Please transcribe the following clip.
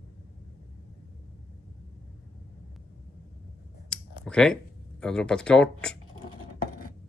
Okej, jag har droppat klart.